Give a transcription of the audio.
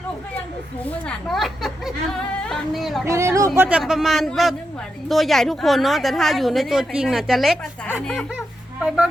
ลูกก็ยังดูสูงกว่าสั่น อยู่ในรูปก็จะประมาณว่าตัวใหญ่ทุกคนเนาะแต่ถ้าอยู่ในตัวจริงน่ะจะเล็ก ภาษาเนี่ย ไปเบิ่ง